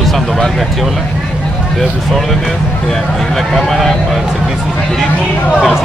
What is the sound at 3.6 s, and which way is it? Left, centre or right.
Speech, centre.